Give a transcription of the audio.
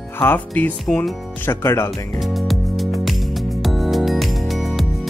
Half tea spoon शक्कर डाल देंगे।